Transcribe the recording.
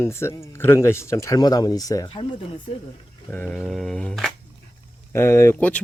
그런 것이 좀 잘못하면 있어요. 잘못하면 썩어. 고추.